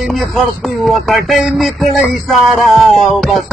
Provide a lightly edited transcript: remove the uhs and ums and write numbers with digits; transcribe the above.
مې خرڅ کړ، یوه کټۍ مې کړه ایساره او بس.